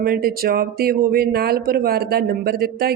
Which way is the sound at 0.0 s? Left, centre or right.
Right.